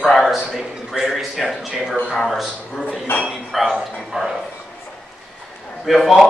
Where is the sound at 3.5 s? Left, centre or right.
Centre.